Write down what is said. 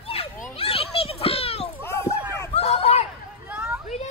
Give me the towel!